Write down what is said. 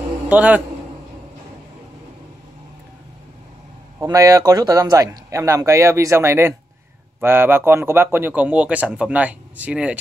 Tốt hơn. Hôm nay có chút thời gian rảnh, em làm cái video này lên. Và bà con cô bác có nhu cầu mua cái sản phẩm này xin liên hệ.